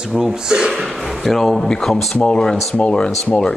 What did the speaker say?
Groups, become smaller and smaller and smaller.